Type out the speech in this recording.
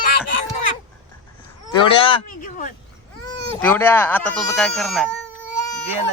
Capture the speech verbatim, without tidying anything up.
तेवढ्या तेवढ्या आता तुझं काय करणार गेलं.